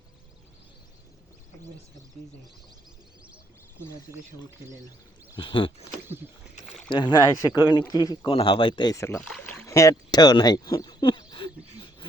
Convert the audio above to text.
একবারে সাপ দিয়ে যাই, কোন থেকে সব উঠে এলাম। না এসে কবি কি কোন হাবাইতে আইছিল, একটাও নাই।